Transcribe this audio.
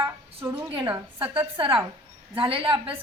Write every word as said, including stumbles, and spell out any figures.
सोडून घेणं, सतत सराव, झालेला अभ्यास.